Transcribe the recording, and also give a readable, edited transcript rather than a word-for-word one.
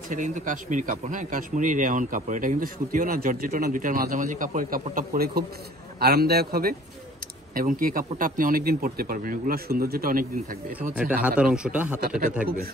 সেটা কিন্তু কাশ্মীরি কাপড়, হ্যাঁ, কাশ্মীরি রেয়ন কাপড়। এটা কিন্তু সুতিও না জর্জেটও না, দুইটার মাঝামাঝি কাপড়। এই কাপড়টা পরে খুব আরামদায়ক হবে এবং কি এই কাপড়টা আপনি অনেকদিন পরতে পারবেন, এগুলোর সৌন্দর্যটা অনেকদিন থাকবে। এটা হচ্ছে এটা হাতার অংশটা, হাতাটা এটা থাকবে।